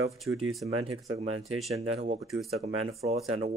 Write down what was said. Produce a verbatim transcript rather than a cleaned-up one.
Two D semantic segmentation network to segment floors and.